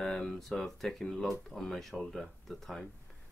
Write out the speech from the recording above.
So I've taken a lot on my shoulder at the time.